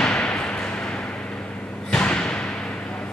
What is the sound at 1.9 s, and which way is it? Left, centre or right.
Thump, centre.